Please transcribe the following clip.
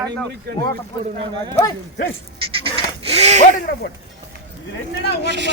போடுங்கடா போடு. இதுல என்னடா ஓட்ட?